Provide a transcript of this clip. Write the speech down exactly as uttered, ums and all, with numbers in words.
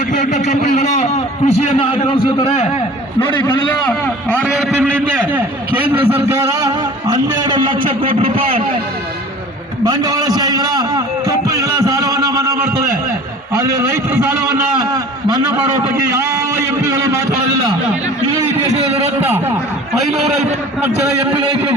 ದೊಡ್ಡ ಕಂಪನಿಗಳು ಕೃಷಿಯನ್ನು ಆಕ್ರಮಿಸುತ್ತಾರೆ. ನೋಡಿ, ಕಳೆದ ಆರೇಳು ತಿಂಗಳ ಹಿಂದೆ ಕೇಂದ್ರ ಸರ್ಕಾರ ಹನ್ನೆರಡು ಲಕ್ಷ ಕೋಟಿ ರೂಪಾಯಿ ಬಂಡವಾಳಶಾಹಿಗಳ ಕಂಪನಿಗಳ ಸಾಲವನ್ನ ಮನ್ನಾ ಮಾಡ್ತದೆ. ಆದ್ರೆ ರೈತರ ಸಾಲವನ್ನ ಮನ್ನಾ ಮಾಡುವ ಬಗ್ಗೆ ಯಾವ ಎಂಪಿಗಳು ಮಾತಾಡೋದಿಲ್ಲ. ಇದು ಈ ದೇಶದ ದುರಂತ. ಐನೂರ ಇಪ್ಪತ್ನಾಲ್ಕು ಜನ ಎಂಪಿಗಳಿದ್ರು.